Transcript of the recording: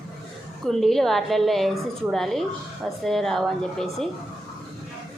కుండీలు వాటిల్లో వేసి చూడాలి వస్తాయో రావో అని చెప్పేసి.